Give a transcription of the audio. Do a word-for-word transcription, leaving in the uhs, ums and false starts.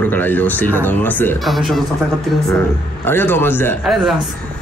れから移動していきたいと思います。花粉症と戦ってください。うん、ありがとう、マジで。ありがとうございます。